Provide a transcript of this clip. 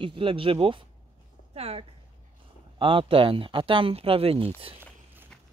I tyle grzybów. Tak. A tam prawie nic.